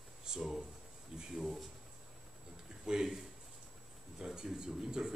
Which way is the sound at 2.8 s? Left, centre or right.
Centre.